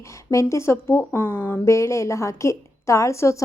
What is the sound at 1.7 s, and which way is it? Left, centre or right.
A woman's voice, left.